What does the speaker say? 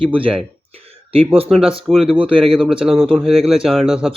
কি বোঝায়? তো এই প্রশ্নটা আজকে করে দেবো। তো এর আগে তোমরা চ্যানেল নতুন হয়ে গেলে চ্যানেলটা।